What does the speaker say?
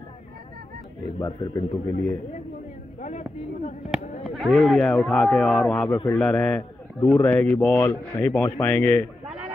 एक बार फिर पिंटू के लिए खेल दिया है उठा के और वहाँ पे फील्डर हैं, दूर रहेगी बॉल, नहीं पहुँच पाएंगे।